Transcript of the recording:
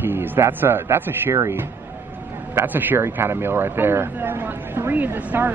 That's a sherry. That's a sherry kind of meal right there. I want 3 of the starters.